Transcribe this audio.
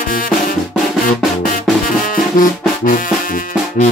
(no speech)